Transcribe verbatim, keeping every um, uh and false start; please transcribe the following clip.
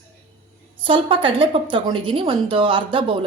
ಸ್ವಲ್ಪ ಕಡಲೆಪಪ್ಪು ತೊಗೊಂಡಿದ್ದೀನಿ, ಒಂದು ಅರ್ಧ ಬೌಲ್.